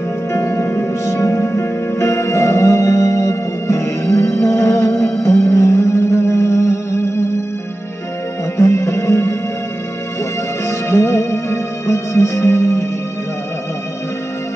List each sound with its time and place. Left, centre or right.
0.3 s music: left
1.0 s music: left
8.5 s music: left
10.7 s music: left